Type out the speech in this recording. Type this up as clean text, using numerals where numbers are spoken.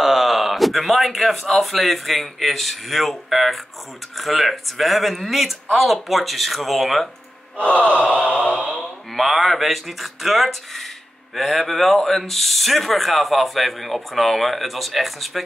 De Minecraft aflevering is heel erg goed gelukt. We hebben niet alle potjes gewonnen. Maar wees niet getreurd. We hebben wel een super gave aflevering opgenomen. Het was echt een